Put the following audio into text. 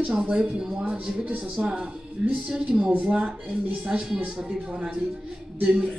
Tu as envoyé pour moi, je veux que ce soit lui seul qui m'envoie un message pour me souhaiter bonne année 2000.